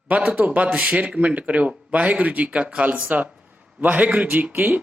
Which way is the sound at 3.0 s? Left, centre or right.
Right.